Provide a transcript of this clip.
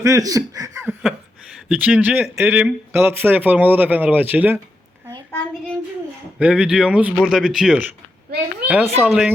İkinci Erim, Galatasaray formalı, o da Fenerbahçeli. Hayır. Ben birinci miyim? Ve videomuz burada bitiyor. Ve El sallayın.